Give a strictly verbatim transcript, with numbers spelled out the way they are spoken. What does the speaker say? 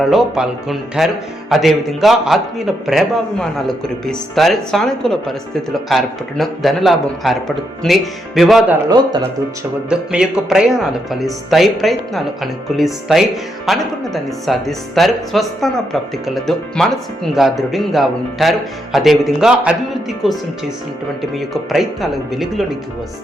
లో పాల్గొంటారు. అదేవిధంగా ఆత్మీయుల ప్రేమాభిమానాలు కురిపిస్తారు. సానుకూల పరిస్థితులు ఏర్పడను, ధనలాభం ఏర్పడుతుంది. వివాదాలలో తలదూర్చవద్దు. మీ యొక్క ప్రయాణాలు ఫలిస్తాయి. ప్రయత్నాలు అనుకూలిస్తాయి. అనుకున్న దాన్ని సాధిస్తారు. స్వస్థాన ప్రాప్తి కలదు. మానసికంగా దృఢంగా ఉంటారు. అదేవిధంగా అభివృద్ధి కోసం చేసినటువంటి మీ యొక్క ప్రయత్నాలు వెలుగులోనికి వస్తాయి.